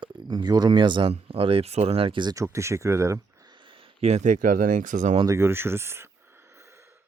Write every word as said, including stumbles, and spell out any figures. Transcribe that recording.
Yorum yazan, arayıp soran herkese çok teşekkür ederim. Yine tekrardan en kısa zamanda görüşürüz.